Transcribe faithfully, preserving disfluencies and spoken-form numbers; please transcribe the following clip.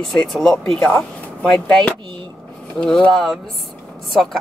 Obviously it's a lot bigger. My baby loves soccer.